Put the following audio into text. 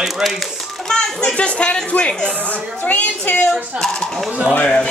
Late race. Come on, I just had a Twix. 3 and 2. Oh yeah.